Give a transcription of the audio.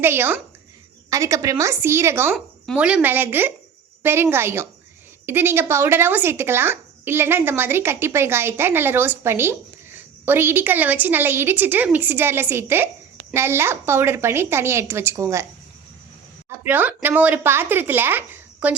வெந்தயம், அதுக்கப்புறமா சீரகம், முழு மிளகு, பெருங்காயம். இது நீங்கள் பவுடராகவும் சேர்த்துக்கலாம். இல்லைன்னா இந்த மாதிரி கட்டி பெருங்காயத்தை நல்லா ரோஸ்ட் பண்ணி ஒரு இடிக்கல்ல வச்சு நல்லா இடிச்சிட்டு மிக்ஸி ஜாரில் சேர்த்து நல்லா பவுடர் பண்ணி தனியாக எடுத்து வச்சுக்கோங்க. அப்புறம் நம்ம ஒரு பாத்திரத்தில் கொஞ்சம்